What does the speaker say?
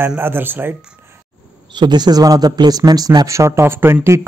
And others, right? So this is one of the placement snapshot of 20.